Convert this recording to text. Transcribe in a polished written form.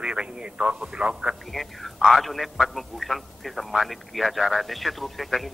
रही हैं, इंदौर को बिलोंग करती हैं। आज उन्हें पद्म भूषण से सम्मानित किया जा रहा है। निश्चित रूप से कहीं।